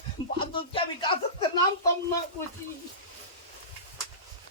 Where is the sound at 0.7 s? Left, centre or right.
Centre.